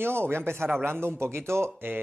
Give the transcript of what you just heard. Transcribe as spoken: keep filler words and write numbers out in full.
Os voy a empezar hablando un poquito eh,